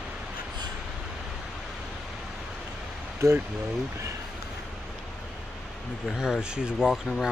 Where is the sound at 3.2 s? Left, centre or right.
Right.